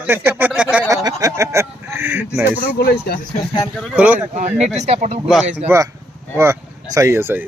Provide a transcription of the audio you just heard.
इसका पोर्टल खुलेगा। Nice. Portal खोलो इसका। खोलो। नीतीश का पोर्टल खुलेगा इसका। वाह वाह वाह, सही है, सही।